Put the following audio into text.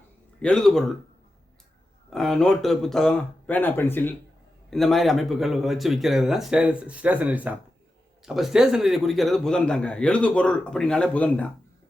எழுதுபொருள், note, புத்தகம், பேனா, pencil, இந்த மாதிரி அமைப்புகள் வச்சு விற்கிறது தான் ஸ்டேஷனரி ஷாப். அப்போ ஸ்டேஷனரி குறிக்கிறது புதன் தாங்க. எழுதுபொருள் அப்படின்னாலே புதன் தான்.